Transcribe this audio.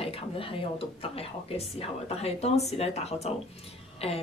提琴咧喺我讀大學嘅時候啊，但係當時咧大學就。